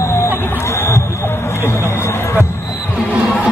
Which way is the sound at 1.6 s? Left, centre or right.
Left.